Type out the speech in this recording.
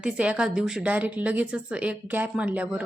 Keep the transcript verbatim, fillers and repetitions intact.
तिचे एकाच दिवशी डायरेक्ट लगेचच एक गॅप म्हणल्यावर.